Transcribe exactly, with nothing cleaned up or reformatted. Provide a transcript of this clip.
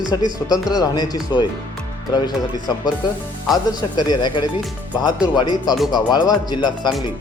साठी स्वतंत्र राहण्याची सोय. प्रवेशासाठी संपर्क: आदर्श करिअर अकॅडमी, बहादूरवाडी, तालुका वाळवा, जिल्हा सांगली.